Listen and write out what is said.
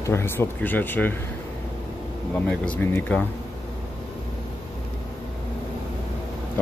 Trochę słodkich rzeczy dla mojego zmiennika.